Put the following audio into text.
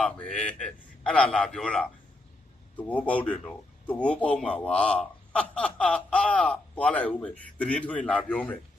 မယ်အဲ့ဒါလာပြောတာသဘောပေါက်တယ်နော်သဘောပေါက်မှာပါ။သွားလိုက်ဦးမယ်သတင်းထွင်လာပြောမယ်။